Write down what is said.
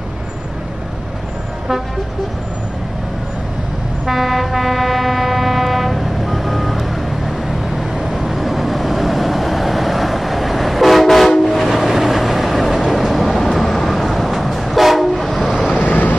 (no speech)